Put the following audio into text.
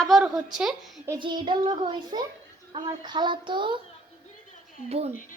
আবার হচ্ছে এই যে এটার লোক হয়েছে আমার খালাতো বোন।